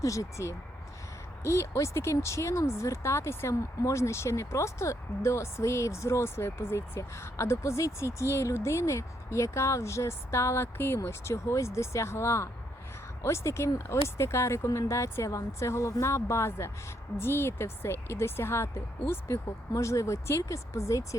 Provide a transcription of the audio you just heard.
В житті. І ось таким чином звертатися можна ще не просто до своєї взрослої позиції, а до позиції тієї людини, яка вже стала кимось, чогось досягла. Ось така рекомендація вам. Це головна база. Діяти все і досягати успіху можливо тільки з позиції.